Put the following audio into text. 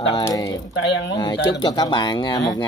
Rồi, chúc cho các bạn một ngày.